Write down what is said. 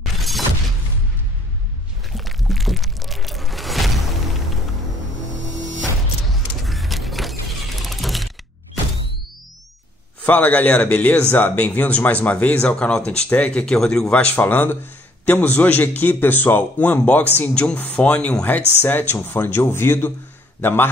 Fala galera, beleza? Bem-vindos mais uma vez ao canal AuthenticTech, aqui é o Rodrigo Vaz falando. Temos hoje aqui, pessoal, um unboxing de um fone, um headset, um fone de ouvido da marca